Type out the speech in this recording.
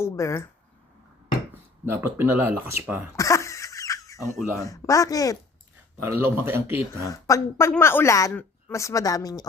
Dapat pinalalakas pa ang ulan Bakit? Para lumaki ang kita. Pag maulan, mas madaming